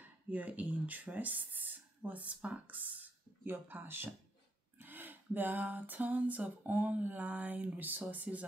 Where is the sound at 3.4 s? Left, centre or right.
Right.